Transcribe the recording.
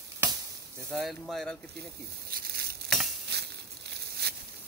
¿Usted sabe el maderal que tiene aquí?